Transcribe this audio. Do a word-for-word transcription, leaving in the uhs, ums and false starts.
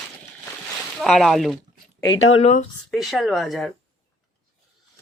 আর আলু। এইটা হলো স্পেশাল বাজার।